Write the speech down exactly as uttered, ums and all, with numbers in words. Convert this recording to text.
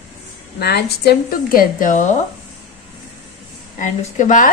Match them together and उसके बाद।